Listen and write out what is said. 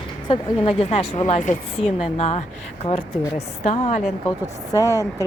Це іноді, знаєш, вилазять ціни на квартири Сталінка, отут в центрі.